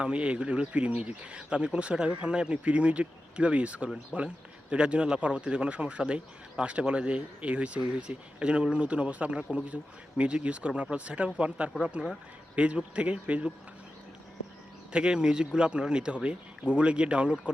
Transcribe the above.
আমি এগুলো free music. তো আপনি কোনো সেট আপে পান নাই, আপনি ফ্রি মিউজিক কীভাবে ইউজ করবেন বলেন? তো এটার জন্য পরবর্তীতে কোনো সমস্যা দেয়, লাস্টে বলে যে এই হয়েছে ওই হয়েছে। এই জন্য বলুন নতুন অবস্থা আপনারা কোনো কিছু মিউজিক ইউজ করবেন, আপনারা সেট আপও পান, তারপরে আপনারা ফেসবুক থেকে মিউজিকগুলো আপনারা নিতে হবে, গুগলে গিয়ে ডাউনলোড।